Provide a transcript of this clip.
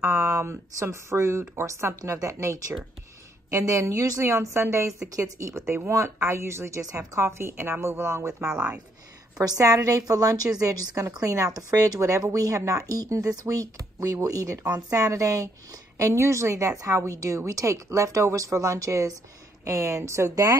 some fruit or something of that nature. And then usually on Sundays, the kids eat what they want. I usually just have coffee and I move along with my life. For Saturday, for lunches, they're just going to clean out the fridge. Whatever we have not eaten this week, we will eat it on Saturday. And usually that's how we do. We take leftovers for lunches. And so that